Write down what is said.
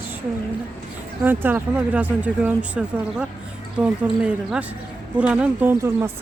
Şöyle. Ön tarafında biraz önce görmüşsünüz, orada dondurma yeri var. Buranın dondurması.